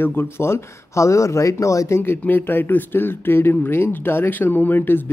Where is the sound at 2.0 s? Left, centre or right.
Left.